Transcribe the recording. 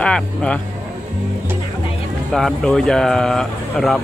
អាតបាទស្អាតដូចរាប់។